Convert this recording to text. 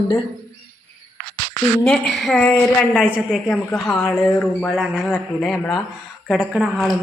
പിന്നെ രണ്ടാഴ്ചത്തേക്ക് നമുക്ക് ഹാള് റൂമുകൾ അങ്ങനെ തട്ടൂല. നമ്മളാ കിടക്കണ ഹാള്.